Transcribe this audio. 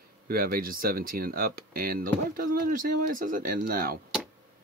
You have ages 17 and up, and the wife doesn't understand why it says it. And now.